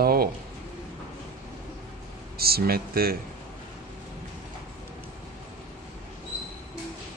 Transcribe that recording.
を閉めて。